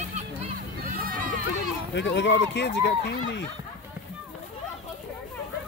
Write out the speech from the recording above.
Look at all the kids. You got candy.